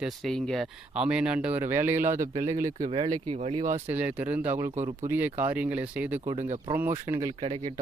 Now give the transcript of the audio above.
செய்யுங்க. ஆமென் ஆண்டவர். வேலையில்லாத பிள்ளைகளுக்கு வேலைக்கு வழிவாசலை திறந்து அவங்களுக்கு ஒரு புதிய காரியங்களை செய்து கொடுங்க. ப்ரொமோஷன்கள் கிடைக்கட்டும்.